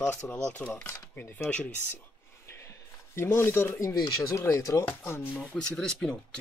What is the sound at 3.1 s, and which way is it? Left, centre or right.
Speech, left.